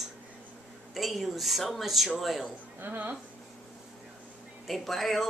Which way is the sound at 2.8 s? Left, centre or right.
Right.